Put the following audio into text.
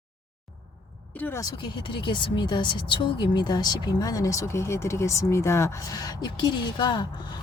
1호라 소개해드리겠습니다. 새촉입니다. 12만원에 소개해드리겠습니다. 잎길이가